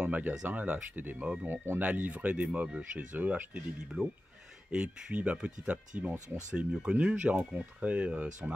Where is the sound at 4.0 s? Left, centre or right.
Centre.